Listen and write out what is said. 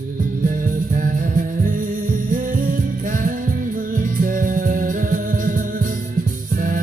흘러가는 강물처럼.